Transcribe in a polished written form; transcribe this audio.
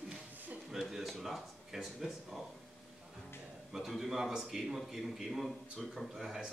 Weil der so lacht. Kennst du das auch? Man tut immer was geben und geben, geben und zurück kommt ein heißer.